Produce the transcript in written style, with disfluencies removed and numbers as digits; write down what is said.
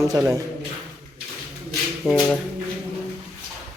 चालू आहे. हे बघा.